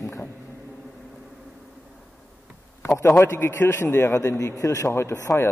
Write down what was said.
Kann. Auch der heutige Kirchenlehrer, den die Kirche heute feiert,